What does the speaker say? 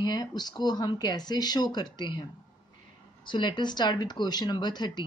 हैं उसको हम कैसे शो करते हैं। So let us start with question number 13।